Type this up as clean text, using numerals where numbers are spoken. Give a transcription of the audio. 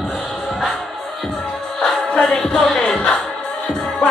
Giant Choques.